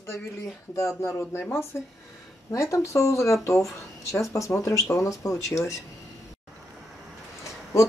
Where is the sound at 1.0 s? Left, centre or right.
Left.